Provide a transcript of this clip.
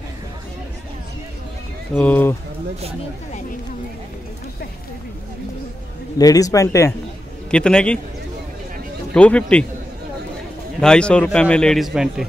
तो लेडीज़ पैंटें हैं, कितने की? 250, 250 रुपये में लेडीज़ पैंटें।